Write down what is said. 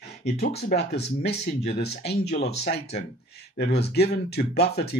It talks about this messenger, this angel of Satan, that was given to buffet him.